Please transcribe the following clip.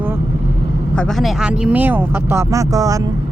ข่อยบ่ทันได้อ่านอีเมล เขาตอบมาก่อน